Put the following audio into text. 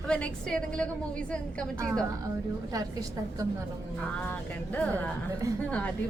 അപ്പൊ നെക്സ്റ്റ് ഏതെങ്കിലുമൊക്കെ movies commit ചെയ്തോ? ഒരു ടർക്കിഷ് തർക്കം എന്ന് പറഞ്ഞ movie. ആ, കണ്ടോ, അടിപൊളി.